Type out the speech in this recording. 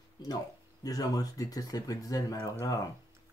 Non. Déjà, moi, je déteste les bretzels, mais alors là.